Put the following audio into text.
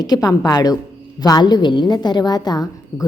పంపాడు. వాళ్ళు వెళ్ళిన తర్వాత.